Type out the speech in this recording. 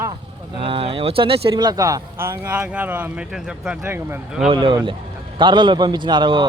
వచ్చిందే షర్మిలక్క. మీటింగ్ చెప్తా అంటే ఇంక మేము ఓలే ఓలే, కార్లలో పంపించినారు.